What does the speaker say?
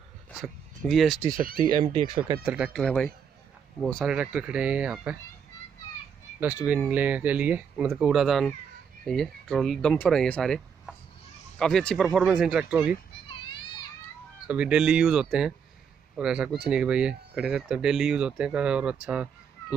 VST शक्ति MT 171 tractor है भाई। बहुत सारे ट्रैक्टर खड़े हैं यहाँ पे डस्टबिन लेने के लिए, मतलब कूड़ादान, ये ट्रॉली डम्फर है ये सारे। काफ़ी अच्छी परफॉर्मेंस इन ट्रैक्टरों की, सभी डेली यूज़ होते हैं और ऐसा कुछ नहीं कि भाई ये खड़े रहते हैं, डेली यूज़ होते हैं और अच्छा।